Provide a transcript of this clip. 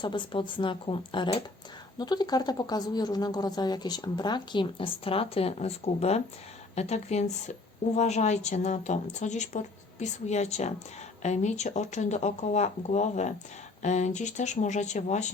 Osoby spod znaku ryb. No tutaj karta pokazuje różnego rodzaju jakieś braki, straty, zguby. Tak więc uważajcie na to, co dziś podpisujecie. Miejcie oczy dookoła głowy. Dziś też możecie właśnie